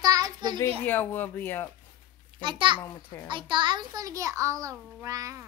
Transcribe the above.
The video will be up momentarily. I thought I was going to get all around.